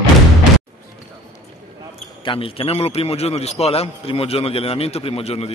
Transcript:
Kamil, chiamiamolo primo giorno di scuola? Primo giorno di allenamento, primo giorno di